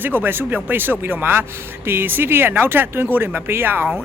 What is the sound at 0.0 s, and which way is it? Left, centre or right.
A man's voice, right.